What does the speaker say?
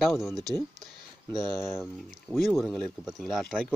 ரெண்டாவது வந்துட்டு இந்த உயிர் உரங்கள் இருக்குது பார்த்தீங்களா,